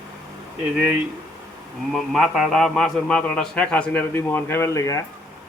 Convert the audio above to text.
এই যে মাথাটা, মাছের মাথাটা শেখ হাসিনার দি মোহন খাইবার লেগে।